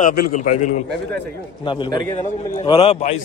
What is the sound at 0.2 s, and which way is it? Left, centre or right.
A man's voice, left.